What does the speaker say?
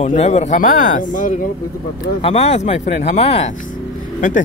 Never, jamás. Madre, no lo pusiste para atrás. Jamás, my friend, jamás. Vente.